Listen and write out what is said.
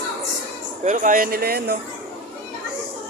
Pero kaya nila yan, no?